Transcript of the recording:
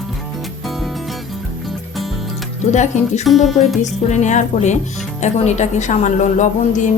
তো দেখেন কি সুন্দর করে পিস করে নেওয়ার পরে এখন এটাকে সামান্য লবণ দিয়ে।